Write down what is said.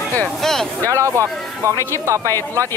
เออ เดี๋ยวเราบอกในคลิปต่อไปรอติด